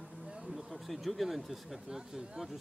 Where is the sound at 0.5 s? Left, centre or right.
Centre.